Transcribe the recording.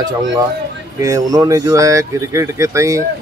चाहूँगा कि उन्होंने जो है क्रिकेट के तई।